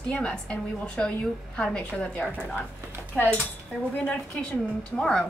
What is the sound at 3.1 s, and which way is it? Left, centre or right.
A woman's voice, left.